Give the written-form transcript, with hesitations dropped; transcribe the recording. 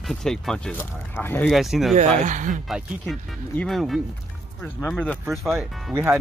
Can take punches. Have you guys seen the fight? Like he can even we remember the first fight we had.